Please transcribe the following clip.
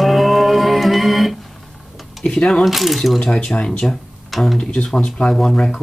If you don't want to use the Autochanger and you just want to play one record,